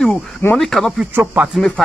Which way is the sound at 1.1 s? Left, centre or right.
Right.